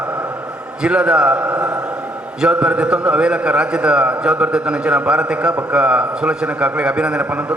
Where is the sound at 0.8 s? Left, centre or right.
Centre.